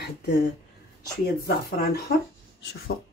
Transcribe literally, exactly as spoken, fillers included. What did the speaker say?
واحد شوية الزعفران حر، شوفوا.